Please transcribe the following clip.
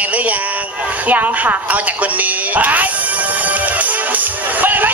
หรือยัง ยังค่ะ เอาจากคนนี้ ไป